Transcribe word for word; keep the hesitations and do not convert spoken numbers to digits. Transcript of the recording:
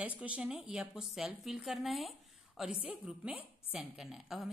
Next question है, ये आपको सेल्फ फिल करना है और इसे ग्रुप में सेंड करना है। अब हमें।